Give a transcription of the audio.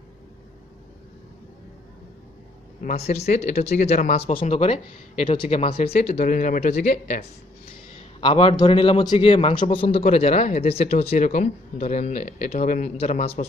মাছের সেট, এটা হচ্ছে গিয়ে যারা মাছ পছন্দ করে, এটা হচ্ছে গিয়ে মাছের সেট, ধরে নিলাম এটা হচ্ছে গিয়ে এফ। আবার ধরে নিলাম হচ্ছে গিয়ে মাংস পছন্দ করে যারা, এদের সেটটা হচ্ছে এরকম, ধরেন এটা হবে যারা মাছ পছন্দ।